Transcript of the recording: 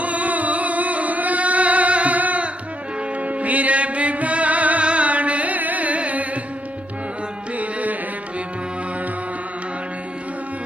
پھرے بمان، پھرے بمان۔